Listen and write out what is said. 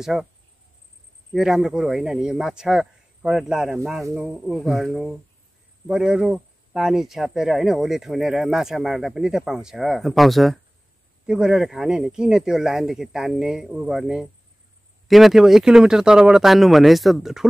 छ। यो राम्रो कुरो होइन नि। यो माछा करेन्ट लाएर मार्नु, ऊ गर्नु, बरु अरू पानी छ्यापेर होइन, होली थुनेर माछा मार्दा पनि त पाउँछ। पाउँछ। त्यो गरेर खाने नि, किन त्यो लाइनदेखि तान्ने ऊ गर्ने? त्योमाथि अब 1 किलोमिटर तलबाट तान्नु भनेपछि त ठुलो।